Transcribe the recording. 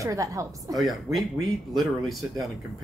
Sure that helps. Oh yeah, we literally sit down and compare.